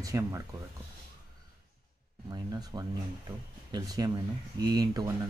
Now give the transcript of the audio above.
LCM ಮಾಡ್ಕೋಬೇಕು. Minus one into LCM ಏನು? E into one.